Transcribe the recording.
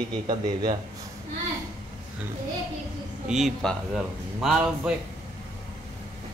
के का देब्या? ई पागल मार भाई।